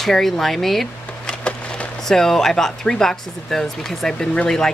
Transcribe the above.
Cherry limeade. So I bought 3 boxes of those because I've been really liking